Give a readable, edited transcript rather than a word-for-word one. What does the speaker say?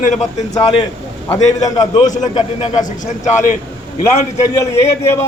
నిర్వర్తించాలి. అదేవిధంగా దోషులకు కఠినంగా శిక్షించాలి. ఇలాంటి చర్యలు ఏ దేవ.